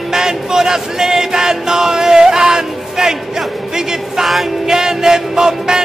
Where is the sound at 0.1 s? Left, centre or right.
Centre.